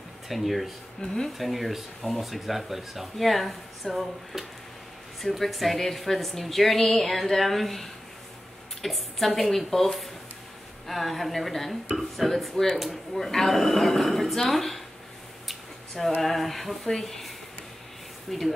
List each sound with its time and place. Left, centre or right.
0.3 s speech: centre
1.0 s speech: centre
1.4 s speech: centre
10.9 s speech: centre
15.4 s a sound: centre
16.2 s speech: centre
18.3 s speech: centre